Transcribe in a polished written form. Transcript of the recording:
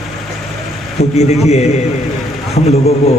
तो ये देखिए, हम लोगों को।